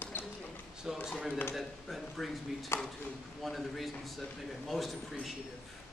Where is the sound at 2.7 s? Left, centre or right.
Left.